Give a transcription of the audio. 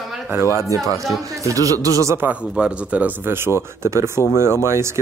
Ale ładnie pachnie. Już dużo, dużo zapachów bardzo teraz weszło. Te perfumy omańskie.